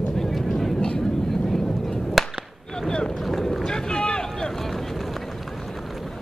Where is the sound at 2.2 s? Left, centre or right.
Centre.